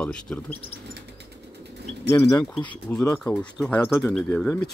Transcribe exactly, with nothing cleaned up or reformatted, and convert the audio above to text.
Alıştırdı. Yeniden kuş huzura kavuştu, hayata döndü diyebilirim. Bir